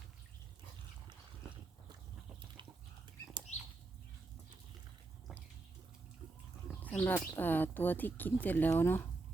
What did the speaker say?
สำหรับตัวที่กินเสร็จแล้วเนาะ